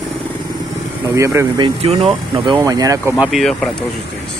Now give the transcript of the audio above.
Noviembre de 2021. Nos vemos mañana con más videos para todos ustedes.